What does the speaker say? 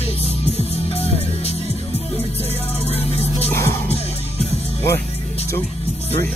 1, 2, 3.